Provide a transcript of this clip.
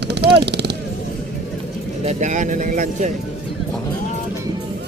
Putol! Dadaanan ng lansya eh.